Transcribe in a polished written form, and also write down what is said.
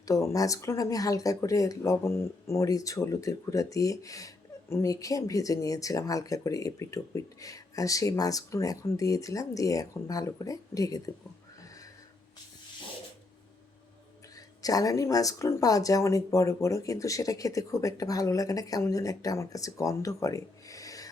তো মাছগুলো আমি হালকা করে লবণ, মরিচ, হলুদের গুঁড়া দিয়ে মেখে ভেজে নিয়েছিলাম হালকা করে এপিট ওপিট। আর সেই মাছগুলো এখন দিয়ে দিলাম, দিয়ে এখন ভালো করে ঢেকে দেবো। চালানি মাছগুলো পাওয়া যায় অনেক বড় বড়, কিন্তু সেটা খেতে খুব একটা ভালো লাগে না, কেমন যেন একটা আমার কাছে গন্ধ করে।